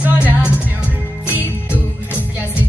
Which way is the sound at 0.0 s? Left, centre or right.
Right.